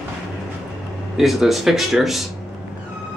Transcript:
These are those fixtures.